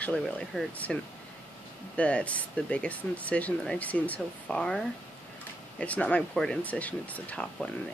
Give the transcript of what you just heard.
Actually really hurts, and that's the biggest incision that I've seen so far. It's not my port incision, it's the top one.